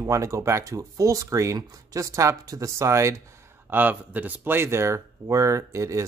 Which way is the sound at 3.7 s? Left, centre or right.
Right.